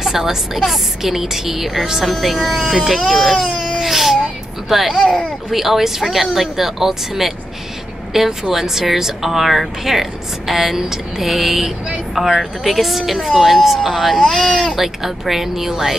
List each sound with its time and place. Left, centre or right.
0.0 s speech: centre
2.0 s speech: centre
5.0 s speech: centre
5.5 s speech: centre